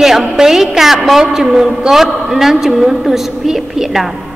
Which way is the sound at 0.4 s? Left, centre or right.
Centre.